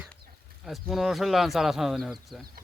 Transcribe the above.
আজ 1500 লাগান চারা সাজানো হচ্ছে।